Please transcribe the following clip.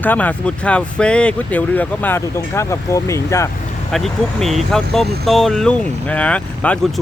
ข้ามมหาสมุทรคาเฟ่ก๋วยเตี๋ยวเรือก็มาอยู่ตรงข้ามกับโกหมิงจ้ะอันนี้กุ๊กหมีข้าวต้มโต้ลุ่งนะฮะบ้านคุณชู